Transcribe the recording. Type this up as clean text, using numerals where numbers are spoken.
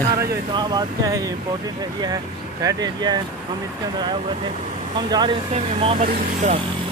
हमारा जो इस्लामाबाद का है ये इम्पोर्टेंट एरिया है, रेड एरिया है। हम इसके अंदर आए हुए थे, हम जा रहे हैं इस टाइम इमामबाड़ी की तरफ।